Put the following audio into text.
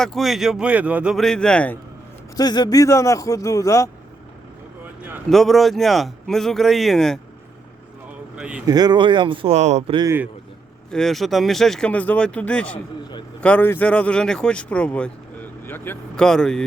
Атакують обидва, добрий день. Хтось обіда на ходу, да? Доброго дня. Доброго дня. Ми з України. Слава Україні! Героям слава, привіт. Що там, мішечками здавати туди? Чи? Карою цей раз уже не хочеш пробувати? Як? Карою.